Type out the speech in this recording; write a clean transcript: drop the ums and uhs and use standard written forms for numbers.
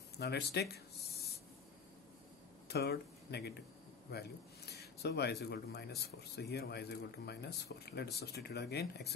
Now let's take third negative value. So y is equal to minus 4. So here y is equal to minus 4. Let us substitute again. X